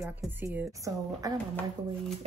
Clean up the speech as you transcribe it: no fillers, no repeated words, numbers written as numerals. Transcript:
Y'all can see it. So I got my microwave.